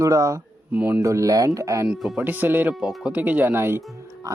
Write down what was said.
বন্ধুরা, Mondal land and property সেলের পক্ষ থেকে জানাই।